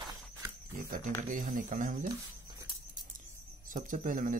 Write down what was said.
ये कटिंग करके यहाँ निकालना है मुझे। सबसे पहले मैंने।